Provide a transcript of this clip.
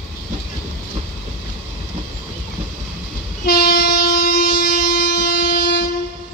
(no speech)